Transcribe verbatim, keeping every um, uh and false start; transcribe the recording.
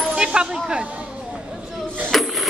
He probably could.